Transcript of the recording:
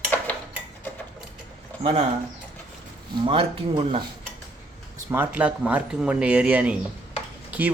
మన మార్కింగ్ ఉన్న smart lock marking ఉన్న ఏరియాని కీ.